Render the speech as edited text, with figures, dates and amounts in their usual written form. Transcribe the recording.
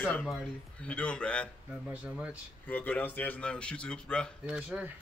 What's up, Marty? How you doing, Brad? Not much, not much. You want to go downstairs and shoot some hoops, bro? Yeah, sure.